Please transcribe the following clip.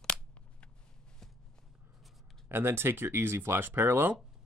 And then take your EasyFlash Parallel.